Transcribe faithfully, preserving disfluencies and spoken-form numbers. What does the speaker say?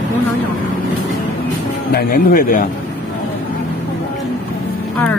工伤要啥？哪年退的呀？二。